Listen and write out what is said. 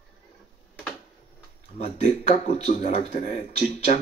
まあ、でっかくっつうんじゃなくてね、ちっちゃ。